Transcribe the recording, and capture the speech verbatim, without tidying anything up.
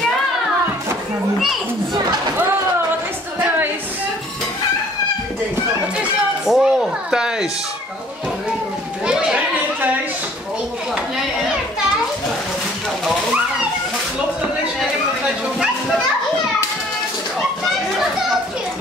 Oh, wat is dat, Thijs? Wat is dat? Oh, Thijs. Nee, nee, Thijs. Nee, hè? Mag Lotte deze even een tijdje op?